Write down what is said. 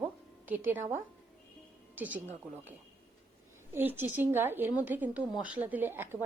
কেটে নেওয়া চিচিঙ্গাগুলোকে। এই চিচিঙ্গা এর মধ্যে কিন্তু মশলা দিলে একেবারে।